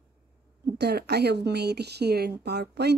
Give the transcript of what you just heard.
that I have made here in PowerPoint.